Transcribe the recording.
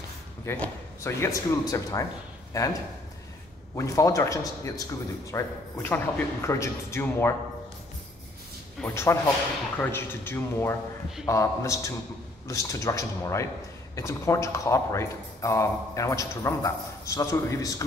Okay, so you get Scooby Loops every time, and when you follow directions, you get Scooby Loops, right? We're trying to help you, encourage you to do more. We're trying to help encourage you to do more, listen to directions more, right? It's important to cooperate, and I want you to remember that. So that's why we give you Scooby.